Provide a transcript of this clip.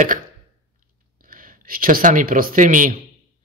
Z ciosami prostymi.